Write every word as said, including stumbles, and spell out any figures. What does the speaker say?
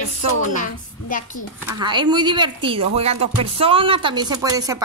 Personas. De aquí. Ajá, es muy divertido. Juegan dos personas, también se puede separar.